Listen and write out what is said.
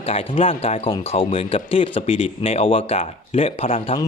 กายทั้งร่างกายของเขาเหมือนกับเทพสปิริตในอวกาศ และพลังทั้ง